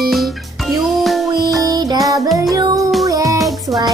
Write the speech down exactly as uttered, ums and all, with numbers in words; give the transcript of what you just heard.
U V W X Y.